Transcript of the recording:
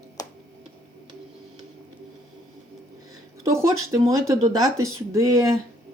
Хто хочете, можете додати сюди.